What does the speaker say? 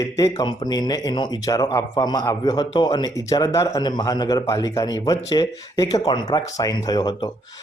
તે કંપનીને એનો ઇજારો આપવામાં આવ્યો હતો અને ઇજારાદાર અને મહાનગરપાલિકાની વચ્ચે એક કોન્ટ્રાક્ટ સાઇન થયો હતો.